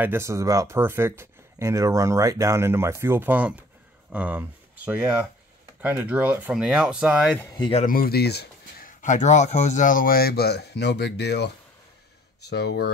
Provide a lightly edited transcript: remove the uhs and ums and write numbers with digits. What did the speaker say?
This is about perfect, and it'll run right down into my fuel pump. So yeah, kind of drill it from the outside. You got to move these hydraulic hoses out of the way, but no big deal. So we're